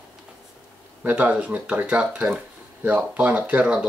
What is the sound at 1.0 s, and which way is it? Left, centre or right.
Speech, right.